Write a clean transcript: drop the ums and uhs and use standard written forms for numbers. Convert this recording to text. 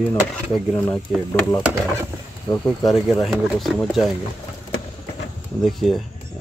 और गिराना के डर लगता है। अगर कोई कारीगर रहेंगे तो समझ जाएंगे। देखिए।